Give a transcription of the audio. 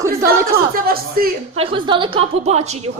Хоч здалека. Що це ваш син. Хай хоч здалека побачить його.